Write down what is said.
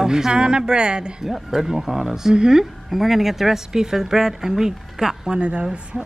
Mohana bread. Yeah, bread Mohanas. And we're going to get the recipe for the bread, and we got one of those.